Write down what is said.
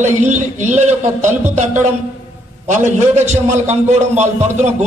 ఇళ్ళ యొక్క తలుపు తట్టడం, వాళ్ళ యోగక్షేమాలు కనుక్కోవడం, వాళ్ళు పడుతున్న.